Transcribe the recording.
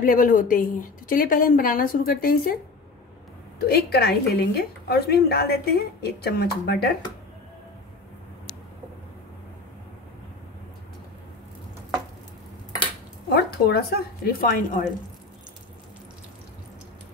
Available होते ही हैं। तो चलिए पहले हम बनाना शुरू करते हैं इसे। तो एक कढ़ाई ले लेंगे और उसमें हम डाल देते हैं 1 चम्मच बटर और थोड़ा सा रिफाइंड ऑयल।